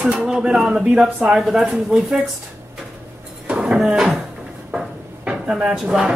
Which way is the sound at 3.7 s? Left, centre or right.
Centre.